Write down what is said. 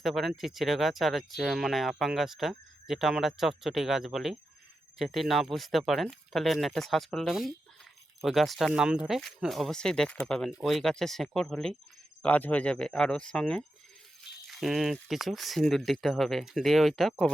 পারেন চিচিড়ে গাছ আর হচ্ছে মানে আপাং গাছটা, যেটা আমরা চটচটি গাছ বলি। যদি না বুঝতে পারেন তাহলে নেটে সার্চ করে নেবেন, ওই গাছটার নাম ধরে অবশ্যই দেখতে পাবেন। ওই গাছে শেকড় হলেই কাজ হয়ে যাবে। আর ওর সঙ্গে কিছু সিঁদুর দিতে হবে, দিয়ে ওইটা।